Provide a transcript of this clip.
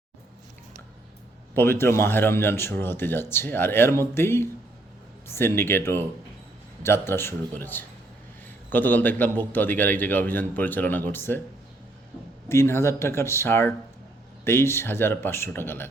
পবিত্র মাহে রমজান শুরু হতে যাচ্ছে, আর এর মধ্যেই সিন্ডিকেটও যাত্রা শুরু করেছে। গতকাল দেখলাম ভোক্তা অধিকার এক জায়গায় অভিযান পরিচালনা করছে। ৩,০০০ টাকার শার্ট ২৩,৫০০ টাকা লেখা।